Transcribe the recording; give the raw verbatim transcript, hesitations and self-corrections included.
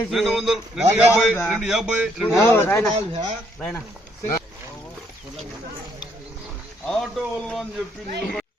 రెండు వందలు, రెండు యాభై, రెండు యాభై, రెండు యాభై. ఆటో వాళ్ళు అని చెప్పి నిలబడి.